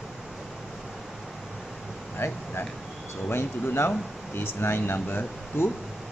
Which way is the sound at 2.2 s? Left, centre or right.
Left.